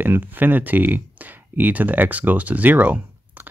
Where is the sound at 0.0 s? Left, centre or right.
Right.